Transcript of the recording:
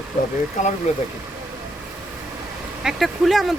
হবে কালারগুলো দেখেন। একটা খুলে আমাদের।